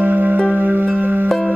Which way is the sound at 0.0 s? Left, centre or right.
Right.